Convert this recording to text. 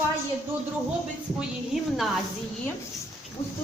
До Дрогобицької гімназії.